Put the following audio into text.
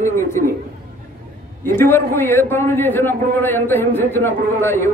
ఇచ్చింది. ఇదివరకు ఏ పనులు చేసినప్పుడు కూడా, ఎంత హింసించినప్పుడు కూడా.